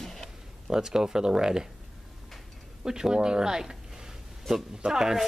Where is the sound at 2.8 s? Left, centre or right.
Right.